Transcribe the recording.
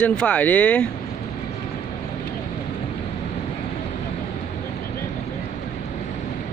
Chân phải đi.